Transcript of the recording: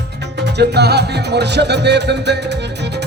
جنا وی مرشد دے دیندے۔